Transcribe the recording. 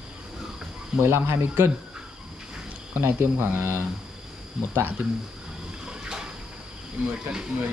15-20 cân. Con này tiêm khoảng một tạ tiêm 10 cân, 10.